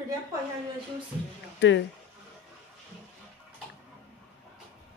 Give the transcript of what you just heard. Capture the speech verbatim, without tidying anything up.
直接泡下去就死。对。